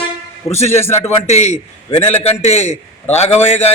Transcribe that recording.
కృషి చేసినటువంటి వెన్నెలకంటి రాఘవయ్య గారి.